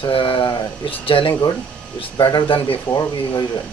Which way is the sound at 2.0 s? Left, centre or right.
Left.